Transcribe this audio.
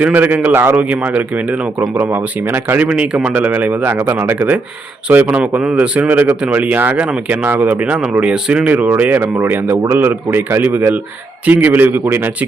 சிறுநீரகங்கள் ஆரோக்கியமாக இருக்க வேண்டியது நமக்கு ரொம்ப ரொம்ப அவசியம். ஏன்னா கழிவு நீக்க மண்டல வேலை வந்து அங்கே தான் நடக்குது. ஸோ இப்போ நமக்கு வந்து இந்த சிறுநீரகத்தின் வழியாக நமக்கு என்ன ஆகுது அப்படின்னா, நம்மளுடைய சிறுநீருடைய நம்மளுடைய அந்த உடலில் இருக்கக்கூடிய கழிவுகள், தீங்கு விளைவிக்கக்கூடிய நச்சு